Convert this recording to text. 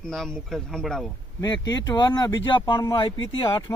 ના મુખે સંભળાવો. મેં કીટ 1 બીજા પાણમાં આપી હતી. આઠમા.